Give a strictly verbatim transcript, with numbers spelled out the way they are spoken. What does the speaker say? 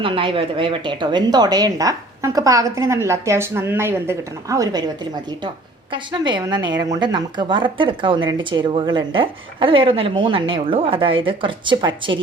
നന്നായി വേവട്ടെ കേട്ടോ, വെന്തുടയണ്ട. നമുക്ക് പാകത്തിന് നല്ല അത്യാവശ്യം നന്നായി വെന്ത് കിട്ടണം, ആ ഒരു പരുവത്തിൽ മതി കേട്ടോ. കഷ്ണം വേവുന്ന നേരം കൊണ്ട് നമുക്ക് വറുത്തെടുക്കാൻ ഒന്ന് രണ്ട് ചേരുവകളുണ്ട്. അത് വേറെ ഒന്നുമില്ല, മൂന്നെണ്ണേ ഉള്ളൂ. അതായത് കുറച്ച് പച്ചരി.